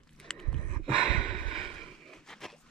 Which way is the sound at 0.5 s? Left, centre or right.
Left.